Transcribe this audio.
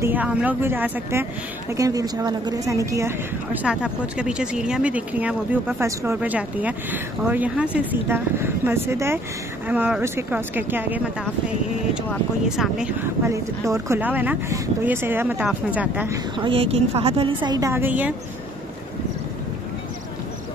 दिया, हम लोग भी जा सकते हैं, लेकिन व्हीलचेयर वालों के लिए ऐसा नहीं किया। और साथ आपको उसके पीछे सीढ़ियाँ भी दिख रही हैं, वो भी ऊपर फर्स्ट फ्लोर पर जाती हैं। और यहाँ से सीधा मस्जिद है और उसके क्रॉस करके आगे मताफ़ है। ये जो आपको ये सामने वाले डोर खुला हुआ है ना, तो ये सीधा मताफ़ में जाता है। और ये किंग फ़हद वाली साइड आ गई है।